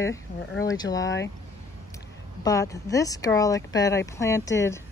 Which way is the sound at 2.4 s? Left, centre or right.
Centre.